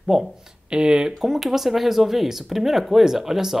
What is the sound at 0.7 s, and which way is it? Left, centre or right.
Speech, centre.